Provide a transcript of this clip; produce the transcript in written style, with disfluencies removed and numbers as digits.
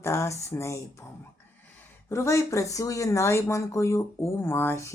Та Снейпом. Рувей працює найманкою у мафії.